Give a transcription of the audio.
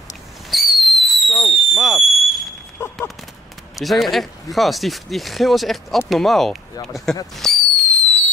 Zo, maat. Die zijn echt... Gast, die geel is echt abnormaal. Ja, maar het is net.